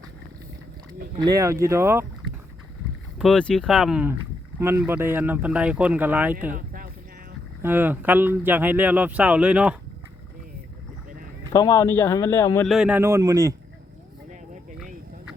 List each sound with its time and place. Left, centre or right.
1.1 s speech: centre
3.2 s speech: centre
6.5 s a sound: right
7.6 s speech: centre
11.5 s speech: centre
12.7 s speech: centre